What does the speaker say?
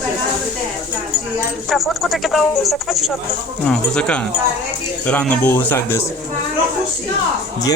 Та фотку ти кидав гусака чи що? А, гусака. Рано був гусак десь. Є.